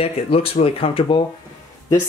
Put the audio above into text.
It looks really comfortable. This